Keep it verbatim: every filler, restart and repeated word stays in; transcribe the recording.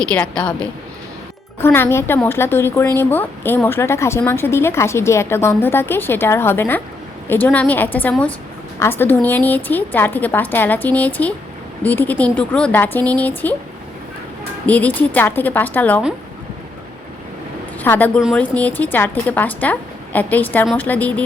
ঢেকে রাখতে হবে। এখন আমি একটা মশলা তৈরি করে নেব। এই মশলাটা খাসির মাংস দিলে খাসির যে একটা গন্ধ থাকে সেটা আর হবে না। এজন্য আমি এক চা চামচ আস্ত ধনিয়া নিয়েছি, চার থেকে পাঁচটা এলাচি নিয়েছি, দুই থেকে তিন টুকরো দারচিনি নিয়েছি, দিয়ে দিচ্ছি চার থেকে পাঁচটা লং, সাদা গোলমরিচ নিয়েছি চার থেকে পাঁচটা, একটা স্টার মশলা দিয়ে।